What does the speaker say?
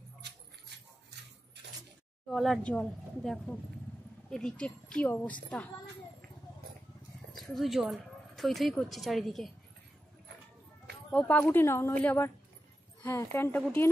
জল আর জল, দেখো এদিকটা কি অবস্থা, শুধু জল থই থই করছে চারিদিকে। ও পা গুটিয়ে নাও, নইলে আবার হ্যাঁ প্যান্টটা গুটিয়ে।